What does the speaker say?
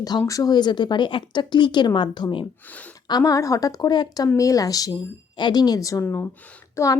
ধ্বংস হয়ে যেতে পারে একটা ক্লিকের মাধ্যমে। আমার হঠাৎ করে একটা মেল আসে অ্যাডিংয়ের জন্য। তো আমি।